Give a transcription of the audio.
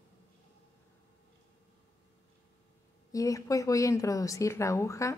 Y después voy a introducir la aguja